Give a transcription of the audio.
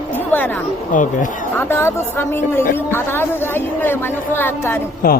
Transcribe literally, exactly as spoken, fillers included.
ബുദ്ധിമാനാണ്. Okay. അതാത് സമയങ്ങളിൽ അതാത് കാര്യങ്ങളെ മനസ്സിലാക്കാനും. ആ.